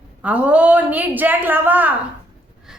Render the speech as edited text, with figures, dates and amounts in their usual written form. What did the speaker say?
अहो, नीट जॅक लावा.